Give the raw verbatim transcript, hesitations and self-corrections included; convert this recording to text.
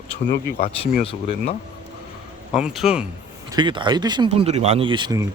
저녁이고 아침이어서 그랬나? 아무튼 되게 나이 드신 분들이 많이 계시는.